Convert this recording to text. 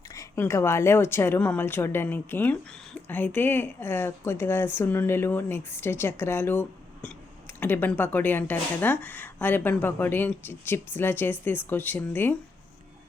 ఇంకా వాళ్ళే వచ్చారు మమ్మల్ని చూడడానికి. అయితే కొద్దిగా సున్నుండలు, నెక్స్ట్ చక్రాలు, రిబ్బన్ పకోడీ అంటారు కదా, ఆ రిబ్బన్ పకోడీ చిప్స్లా చేసి తీసుకొచ్చింది.